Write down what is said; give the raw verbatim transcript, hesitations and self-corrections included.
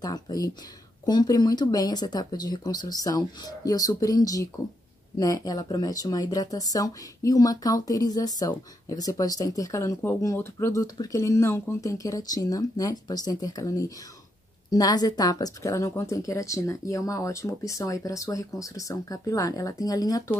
Etapa aí, cumpre muito bem essa etapa de reconstrução e eu super indico, né? Ela promete uma hidratação e uma cauterização. Aí você pode estar intercalando com algum outro produto, porque ele não contém queratina, né? Você pode estar intercalando aí nas etapas, porque ela não contém queratina. E é uma ótima opção aí para a sua reconstrução capilar. Ela tem a linha toda.